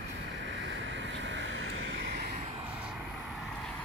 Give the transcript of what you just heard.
(no speech)